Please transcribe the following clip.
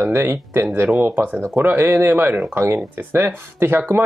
で 1.05%。これは ANA マイルの還元率ですね。で、100万